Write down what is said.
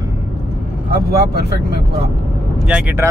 अब हुआ परफेक्ट मैं पूरा। यहाँ की।